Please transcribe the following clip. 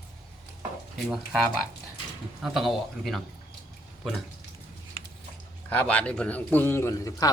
เห็นว่าขาบาด เอาต้องเอาออกนะพี่น้อง พุ่นนะ ขาบาดได้พุ่นน่ะปึ้งพุ่นน่ะสิพา